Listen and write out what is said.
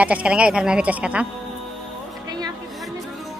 Test करेंगे, इधर मैं भी टेस्ट करता हूँ।